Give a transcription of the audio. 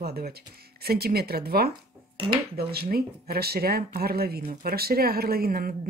Сантиметра 2 мы должны расширяем горловину. Расширяя горловину